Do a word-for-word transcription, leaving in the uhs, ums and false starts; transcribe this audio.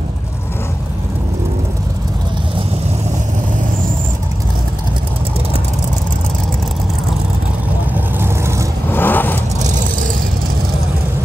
(no speech)